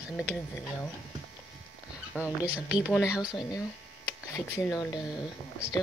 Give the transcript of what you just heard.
I'm making a video. There's some people in the house right now, fixing on the stuff.